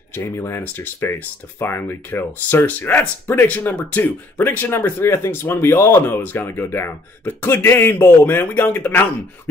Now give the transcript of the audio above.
Jaime Lannister's face to finally kill Cersei. That's prediction number 2. Prediction number 3, I think, is one we all know is going to go down. The Cleganebowl, man. We going to get the mountain.